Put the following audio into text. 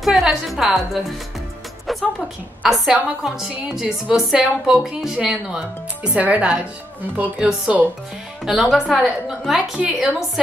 Agitada. Só um pouquinho. A Selma Continho disse: você é um pouco ingênua. Isso é verdade. Um pouco, eu sou. Eu não gostaria. Não é que eu não sei.